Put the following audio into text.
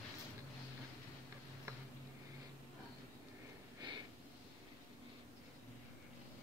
(no speech)